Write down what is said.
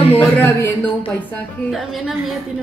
Morra viendo un paisaje. También la mía tiene.